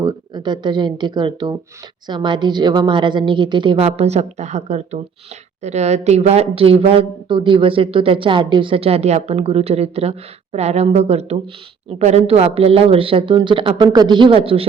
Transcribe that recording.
दत्तजयंती करतो. समाधी जेव्हा महाराजांनी घेतली तेव्हा आपण सप्ताह करतो. तर तेव्हा जेव्हा तो दिवस येतो त्याच्या 8 दिवसाच्या आधी आपण गुरुचरित्र प्रारंभ करतो. परंतु आपल्याला वर्षातून जर आपण कधीही वाचू शकतो.